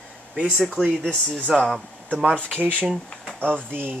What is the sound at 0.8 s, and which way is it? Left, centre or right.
Speech, centre.